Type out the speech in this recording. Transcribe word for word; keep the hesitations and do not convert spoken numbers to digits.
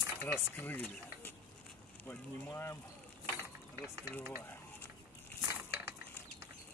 Раскрыли. Поднимаем, раскрываем.